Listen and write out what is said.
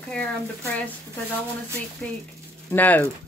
Care, I'm depressed because I want a sneak peek. No.